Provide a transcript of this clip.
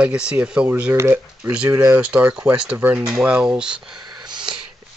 Legacy of Phil Rizzuto, Star Quest of Vernon Wells.